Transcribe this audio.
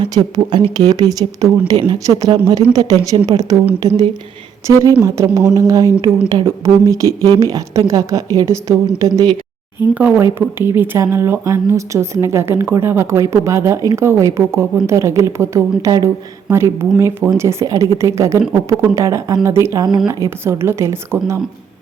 చెప్పు అని కేపీ చెప్తూ ఉంటే నక్షత్ర మరింత టెన్షన్ పడుతూ ఉంటుంది. చెర్రీ మాత్రం మౌనంగా వింటూ ఉంటాడు. భూమికి ఏమీ అర్థం కాక ఏడుస్తూ ఉంటుంది. ఇంకోవైపు టీవీ ఛానల్లో ఆ న్యూస్ చూసిన గగన్ కూడా ఒకవైపు బాధ, ఇంకోవైపు కోపంతో రగిలిపోతూ ఉంటాడు. మరి భూమి ఫోన్ చేసి అడిగితే గగన్ ఒప్పుకుంటాడా అన్నది రానున్న ఎపిసోడ్లో తెలుసుకుందాం.